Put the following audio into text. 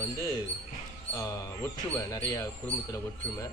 வந்து ஒற்றுமை, நிறையா குடும்பத்தில் ஒற்றுமை.